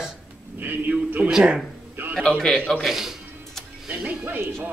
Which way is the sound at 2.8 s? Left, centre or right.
Centre.